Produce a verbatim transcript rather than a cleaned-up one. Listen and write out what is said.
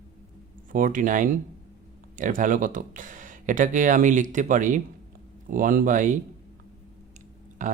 forty nine এর value কত? এটাকে আমি লিখতে পারি ওয়ান বাই।